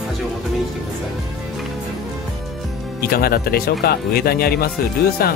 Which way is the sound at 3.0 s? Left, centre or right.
Left.